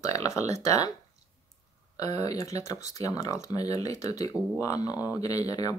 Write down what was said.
I alla fall lite. Jag klättrar på stenar och allt möjligt ute i ån och grejer. Jag